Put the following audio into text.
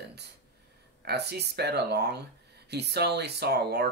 As he sped along, he suddenly saw a large